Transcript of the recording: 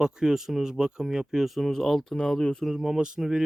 Bakıyorsunuz, bakım yapıyorsunuz, altına alıyorsunuz, mamasını veriyorsunuz.